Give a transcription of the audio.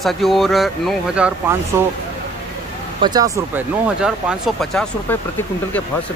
साथियों और 9,550 रुपये, 9,550 रुपये प्रति क्विंटल के भाव से।